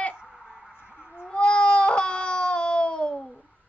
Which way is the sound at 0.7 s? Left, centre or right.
Right.